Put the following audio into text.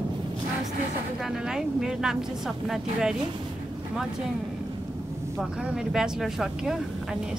नमस्ते सबैजनालाई, मेरो नाम चाहिँ सपना तिवारी। म चाहिँ भर्खर मेरो ब्याचलर सक्यो अनि।